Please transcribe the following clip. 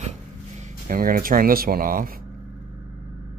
And we're going to turn this one off.